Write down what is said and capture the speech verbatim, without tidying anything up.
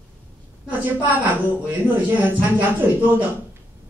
那这八百个委员会现在参加最多的。